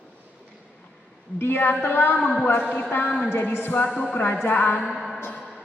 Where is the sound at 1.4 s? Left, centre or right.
Left.